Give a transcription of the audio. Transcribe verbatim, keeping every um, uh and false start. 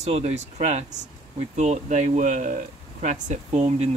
Saw those cracks, we thought they were cracks that formed in the